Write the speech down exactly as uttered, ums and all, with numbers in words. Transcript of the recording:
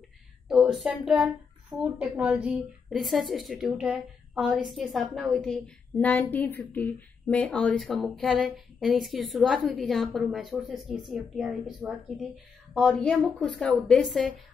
तो Central Food Technology Research Institute है और इसकी स्थापना हुई थी नाइनटीन फिफ्टी में और इसका मुख्यालय यानी इसकी शुरुआत हुई थी जहाँ पर वो मैसूर से इसकी C F T R I की शुरुआत की थी। और यह मुख्य उसका उद्देश्य है।